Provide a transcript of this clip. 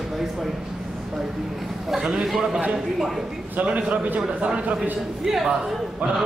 सलोनी थोड़ा पीछे, सलोनी थोड़ा पीछे बेटा, सलोनी थोड़ा पीछे, बस।